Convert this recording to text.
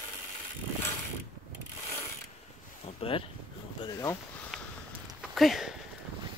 Not bad, not bad at all. Okay.